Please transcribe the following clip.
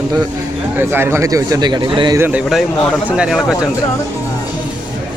കാര്യങ്ങളൊക്കെ ചോദിച്ചോണ്ടിരിക്കുകയാണ്. ഇവിടെ ഇതുണ്ട്, ഇവിടെ മോഡൽസും കാര്യങ്ങളൊക്കെ വെച്ചിട്ടുണ്ട്.